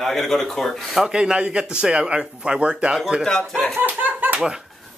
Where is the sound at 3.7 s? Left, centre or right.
Right.